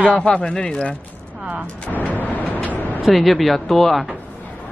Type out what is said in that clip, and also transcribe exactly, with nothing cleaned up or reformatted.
刚花盆那里的啊，这里就比较多啊。